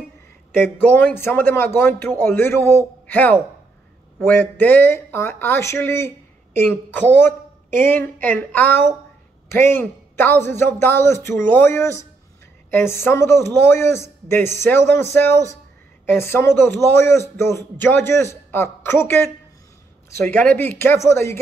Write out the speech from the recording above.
Some of them are going through a literal hell where they are actually in court, in and out, paying thousands of dollars to lawyers. And some of those lawyers, they sell themselves. And some of those lawyers, those judges are crooked. So you got to be careful that you